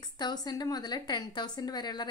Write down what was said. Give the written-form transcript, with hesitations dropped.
6,000 മുതൽ 10,000 വരെയുള്ള.